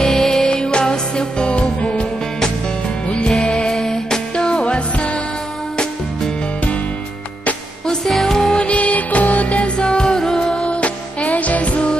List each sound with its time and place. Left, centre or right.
0.0 s music: centre
3.6 s music: centre
7.8 s music: centre; by 9.7 s left
9.8 s music: centre